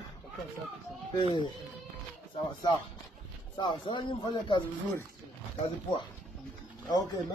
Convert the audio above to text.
Sawa sawa. Sawa, sasa nyinyi mfanye kazi vizuri. Kazi poa. Okay.